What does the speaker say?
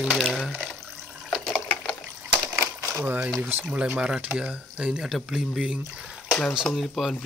Wah, ini mulai marah dia. Nah, ini ada belimbing. Langsung ini pohon.